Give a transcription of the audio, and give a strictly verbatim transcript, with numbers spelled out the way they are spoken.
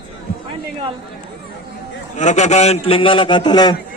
మరొక పాయింట్ లింగాల ఖాతాలో.